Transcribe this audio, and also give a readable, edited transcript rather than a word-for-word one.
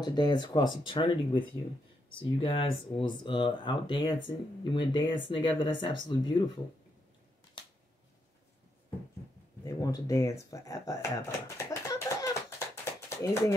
To dance across eternity with you. So you guys was out dancing. You went dancing together. That's absolutely beautiful. They want to dance forever, ever. Forever, ever. Anything